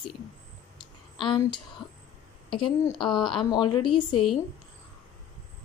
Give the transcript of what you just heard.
And again, I'm already saying.